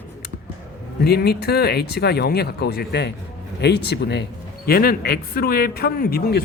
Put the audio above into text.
Limit h가 0에 가까워질 때 h분의 얘는 x로의 편미분계수.